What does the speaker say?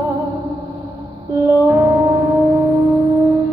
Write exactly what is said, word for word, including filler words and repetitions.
Lonely.